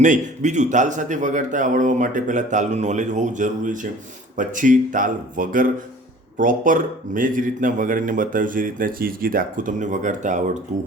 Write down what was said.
નહીં. બીજું, તાલ સાથે વગાડતા આવડવા માટે પહેલાં તાલનું નોલેજ હોવું જરૂરી છે. પછી તાલ વગર પ્રોપર મેં જ રીતના વગાડીને બતાવ્યું છે એ રીતના ચીજ ગીત આખું તમને વગાડતા આવડતું.